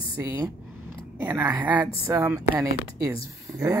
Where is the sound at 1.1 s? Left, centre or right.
Right.